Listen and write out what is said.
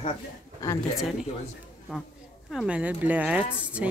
عندها تاني. هما البلاعات.